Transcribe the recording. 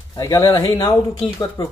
Aí galera, Reinaldo King 4x4.